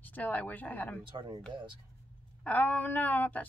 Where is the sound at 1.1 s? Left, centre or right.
Right.